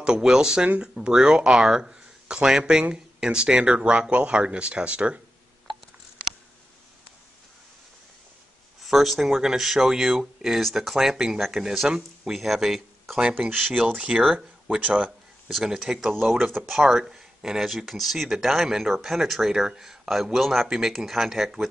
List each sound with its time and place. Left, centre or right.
0.0 s speech: centre
8.8 s speech: centre
11.0 s speech: centre
13.7 s speech: right
15.0 s a sound: centre
15.6 s speech: centre
20.6 s speech: centre